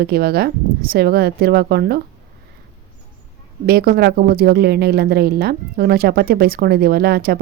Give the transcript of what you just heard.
ಇವಾಗ. ಸೊ ಇವಾಗ ತಿರ್ವಾಕೊಂಡು ಬೇಕು ಅಂದ್ರೆ ಹಾಕೋಬೋದು ಇವಾಗಲೂ ಎಣ್ಣೆ, ಇಲ್ಲಾಂದರೆ ಇಲ್ಲ. ಇವಾಗ ನಾವು ಚಪಾತಿ ಬೇಯಿಸ್ಕೊಂಡಿದ್ದೀವಲ್ಲ.